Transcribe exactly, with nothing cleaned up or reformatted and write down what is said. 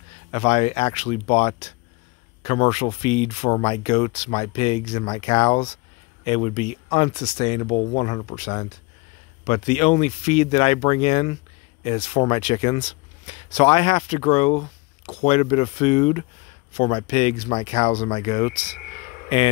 If I actually bought commercial feed for my goats, my pigs, and my cows, it would be unsustainable one hundred percent. But the only feed that I bring in is for my chickens. So I have to grow quite a bit of food for my pigs, my cows, and my goats. And